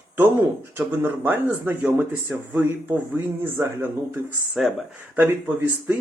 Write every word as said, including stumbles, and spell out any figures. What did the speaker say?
Тому, щоб нормально знайомитися, ви повинні заглянути в себе та відповісти.